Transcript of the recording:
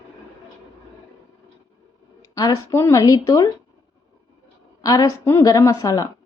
அரை ஸ்பூன் மல்லித்தூள், அரை ஸ்பூன் கரம் மசாலா.